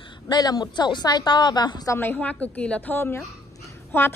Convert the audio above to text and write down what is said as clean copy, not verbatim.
Đây là một chậu size to và dòng này hoa cực kỳ là thơm nhá. Hoa.